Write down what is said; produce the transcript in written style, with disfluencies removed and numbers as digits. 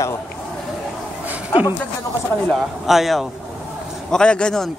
Ah, pag nagganon ka sa kanila? Ayaw. O kaya ganun.